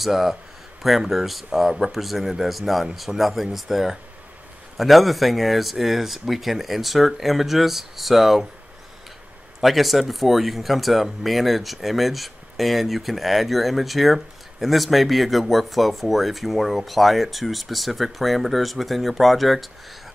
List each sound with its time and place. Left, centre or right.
0.0 s speech: centre
9.6 s speech: centre